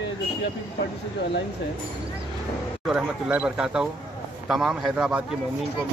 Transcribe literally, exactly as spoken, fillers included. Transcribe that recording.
जो शिया people party से जो अलायंस है। रहमतुल्लाहि बरकातहू। तमाम हैदराबाद के मोमिनीन को।